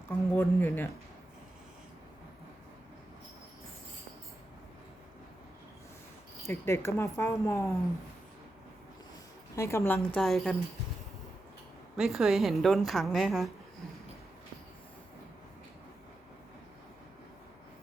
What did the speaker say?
กังวลอยู่เนี่ย เด็กๆก็มาเฝ้ามอง ให้กำลังใจกัน ไม่เคยเห็นโดนขังไงคะ